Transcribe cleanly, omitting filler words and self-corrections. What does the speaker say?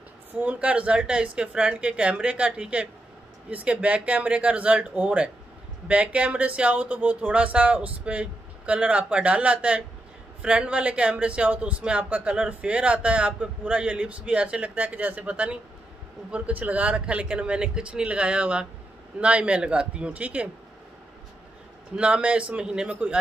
Phone का result है इसके फ्रंट के कैमरे का, ठीक है। इसके बैक कैमरे का रिज़ल्ट और है। बैक कैमरे से आओ तो वो थोड़ा सा उस पर कलर आपका डल आता है, फ्रंट वाले कैमरे से आओ तो उसमें आपका कलर फेयर आता है। आपको पूरा ये लिप्स भी ऐसे लगता है कि जैसे पता नहीं ऊपर कुछ लगा रखा है, लेकिन मैंने कुछ नहीं लगाया हुआ, ना ही मैं लगाती हूँ, ठीक है, ना मैं इस महीने में कोई।